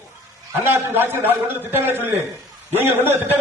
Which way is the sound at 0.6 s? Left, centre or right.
Right.